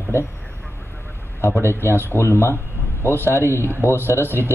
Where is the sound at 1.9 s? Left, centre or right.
Left.